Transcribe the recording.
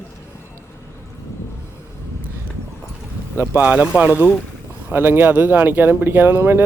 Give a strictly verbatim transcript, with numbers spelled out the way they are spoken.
അല്ല, പാലം പണിതു അല്ലെങ്കിൽ അത് കാണിക്കാനും പിടിക്കാനൊന്നും വേണ്ടി.